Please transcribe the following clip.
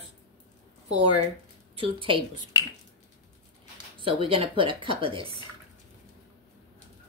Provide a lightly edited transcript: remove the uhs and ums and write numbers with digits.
For 2 tablespoons. So we're going to put a cup of this.